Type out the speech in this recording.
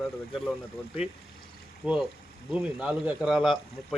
దగ్గరలో ఉన్నటువంటి ఓ భూమి 4 ఎకరాల 30.